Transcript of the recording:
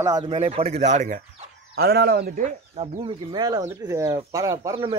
அது மேலே படுக்குது ஆடுங்க. அதனால் வந்துட்டு நான் பூமிக்கு மேலே வந்துட்டு பரண.